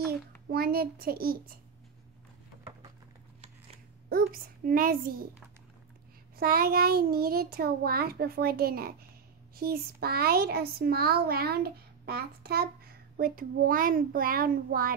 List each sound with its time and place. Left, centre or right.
0.5 s a child's voice: right
4.1 s a child's voice: right
6.3 s a child's voice: right